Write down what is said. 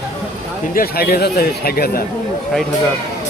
তিনটে 60,000 চাই, 60,000। 60,000।